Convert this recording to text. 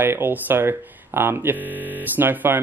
Also, if snow foam.